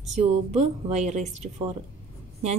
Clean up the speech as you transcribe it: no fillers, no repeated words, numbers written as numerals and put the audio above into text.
Cube y raised to 4. ഞാൻ.